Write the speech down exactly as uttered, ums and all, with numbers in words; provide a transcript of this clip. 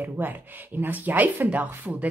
Hoor. En as jy vandag voel dit